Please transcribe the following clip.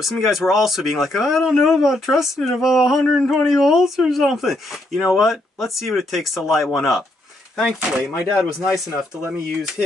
Some of you guys were also being like, I don't know about trusting it above 120 volts or something. You know what? Let's see what it takes to light one up. Thankfully, my dad was nice enough to let me use